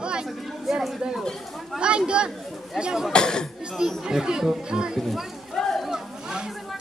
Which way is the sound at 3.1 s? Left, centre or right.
Centre.